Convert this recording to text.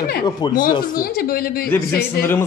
Muhafız Polis asker. olunca böyle bir Bir de bizim şeyde sınırımız.